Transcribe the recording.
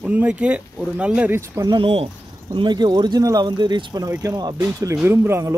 உண்மைக்கே ஒரு நல்ல ரீச் பண்ணணும், உண்மைக்கே ஒரிஜினலாக வந்து ரீச் பண்ண வைக்கணும் அப்படின்னு சொல்லி விரும்புகிறாங்களோ.